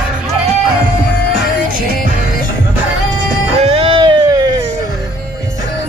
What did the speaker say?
Hey.